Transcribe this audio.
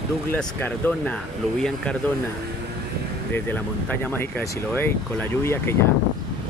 Douglas Cardona, Lubián Cardona, desde la montaña mágica de Siloé, con la lluvia que ya